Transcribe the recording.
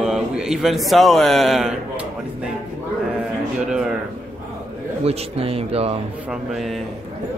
We even saw what is his name? The other. Which name? From.